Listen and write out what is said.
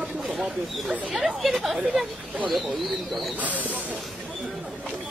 よろしければお知り合い。